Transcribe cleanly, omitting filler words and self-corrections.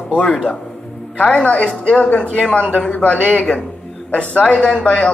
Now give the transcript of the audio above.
Brüder. Keiner ist irgendjemandem überlegen, es sei denn bei